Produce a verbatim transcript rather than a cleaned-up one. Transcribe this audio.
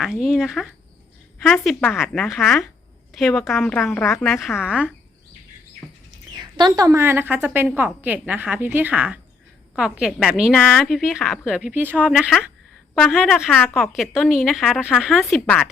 นี่นะคะ ห้าสิบ บาทนะคะ เทวกรรมรังรักนะคะ ต้นต่อมานะคะจะเป็นเกาะเกร็ดนะคะ พี่ๆค่ะ เกาะเกร็ดแบบนี้นะพี่ๆค่ะเผื่อพี่ๆชอบนะคะกวางให้ราคาเกาะเกร็ดต้นนี้นะคะ ราคา ห้าสิบ บาท